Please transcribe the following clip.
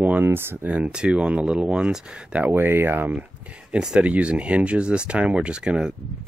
Ones and two on the little ones. That way, instead of using hinges this time, we're just gonna